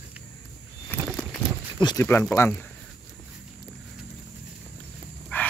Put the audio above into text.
Mesti pelan-pelan.